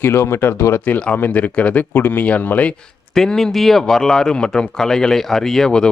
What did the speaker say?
Kilometre தூரத்தில் அமைந்திருக்கிறது குடுமியான்மலை. தென்னிந்திய வரலாறு மற்றும் கலைகளை அறிய